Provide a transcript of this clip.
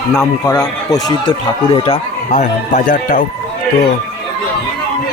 নাম করা প্রসিদ্ধ ঠাকুর এটা, আর বাজারটাও তো।